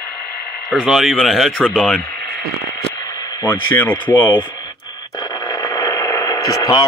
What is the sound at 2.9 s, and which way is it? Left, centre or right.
Radio, left.